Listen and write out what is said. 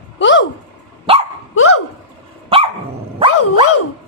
Woo! Woo! Woo! Woo!